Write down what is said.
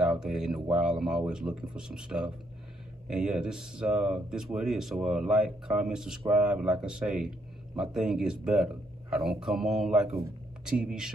Out there in the wild, I'm always looking for some stuff. And yeah, this is what it is. So like, comment, subscribe. Like I say, my thing gets better. I don't come on like a TV show.